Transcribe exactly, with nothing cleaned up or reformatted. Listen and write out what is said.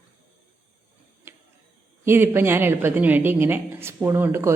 ഇതിപ്പോൾ ഞാൻ എളുപ്പത്തിന് വേണ്ടി ഇങ്ങനെ സ്പൂൺ കൊണ്ട്.